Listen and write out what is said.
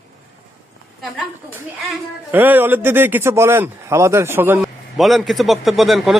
এই অলিপ দিদি, কিছু বলেন, আমাদের স্বজন বলেন, কিছু বক্তব্য দেন, কোনো।